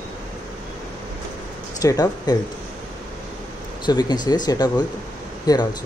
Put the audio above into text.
State of health. So we can see the state of health here also.